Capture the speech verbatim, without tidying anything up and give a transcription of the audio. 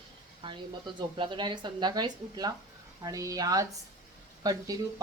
आणि मग तो झोपला, तो डायरेक्ट संध्याकाळीच उठला. आणि आज कंटिन्यू.